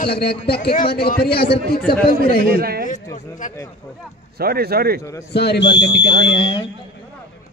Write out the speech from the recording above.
लग रहा है, बैक किक मारने का प्रयास और किक सफल भी रही। Sorry sorry. सारी बॉल का निकलने है।